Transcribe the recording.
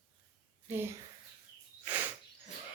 ને.